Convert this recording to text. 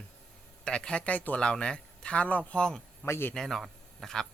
แต่แค่ใกล้ตัวเรานะ ถ้ารอบห้องไม่เย็นแน่นอนนะครับ